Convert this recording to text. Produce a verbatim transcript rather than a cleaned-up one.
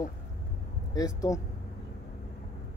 Esto.